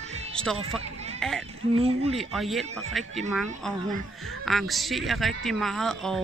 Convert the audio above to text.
Står for alt muligt og hjælper rigtig mange, og hun arrangerer rigtig meget. Og